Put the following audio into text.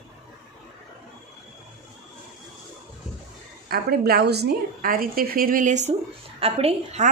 આપણે બ્લાઉઝને આ રીતે ફેરવી લેશું. આપણે.